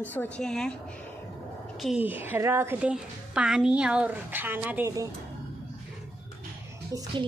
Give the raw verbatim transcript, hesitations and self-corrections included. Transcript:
सोचे हैं कि रख दें पानी और खाना दे दें इसके लिए।